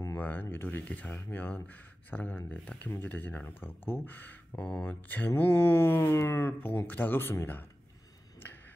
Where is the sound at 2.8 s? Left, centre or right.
Left.